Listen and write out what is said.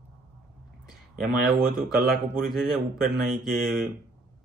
એમાં એવું હતું, કલાકો પૂરી થઈ જાય ઉપરના કે.